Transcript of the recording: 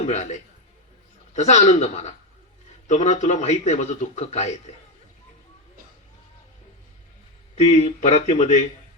मिळाले, त्याचा आनंद माना. तो म्हणा, तुला माहित नाही माझं दुःख काय येते. ती परातीमध्ये.